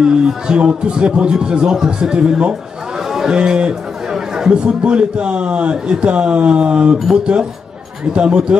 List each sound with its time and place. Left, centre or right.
0.0 s speech: centre
3.1 s a sound: centre
3.3 s a man's voice: right
8.1 s a man's voice: centre